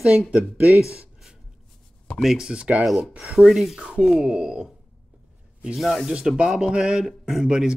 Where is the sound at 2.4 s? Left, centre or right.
Centre.